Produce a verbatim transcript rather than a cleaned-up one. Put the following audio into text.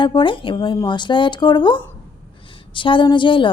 তারপরে এবার আমি মশলা অ্যাড করব। স্বাদ অনুযায়ী।